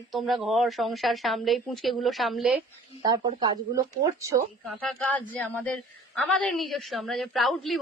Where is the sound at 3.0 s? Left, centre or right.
Centre.